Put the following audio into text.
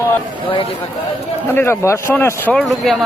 મિત્રો, 216 રૂપિયામાં.